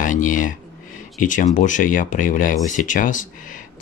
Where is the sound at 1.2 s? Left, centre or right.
Left.